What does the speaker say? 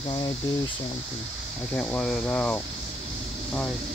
Gotta do something. I can't let it out. Hi.